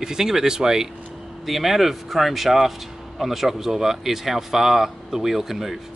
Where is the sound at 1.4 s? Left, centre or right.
Centre.